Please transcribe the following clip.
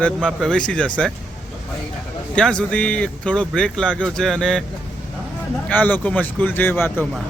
ભારતમાં પ્રવેશી જશે. ત્યાં સુધી એક થોડો બ્રેક લાગ્યો છે અને આ લોકો મશગુલ છે વાતોમાં.